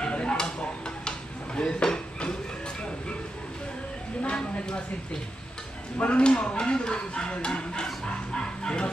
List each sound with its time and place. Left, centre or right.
0.0 s a sound: left
4.4 s speech: left
5.9 s speech: left